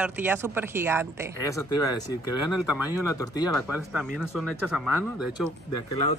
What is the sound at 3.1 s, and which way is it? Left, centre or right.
Speech, centre.